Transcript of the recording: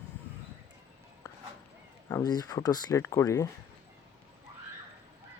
আমি যদি photo select করি।